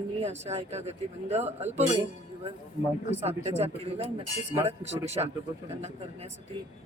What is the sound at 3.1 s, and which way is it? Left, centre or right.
A man's voice, right.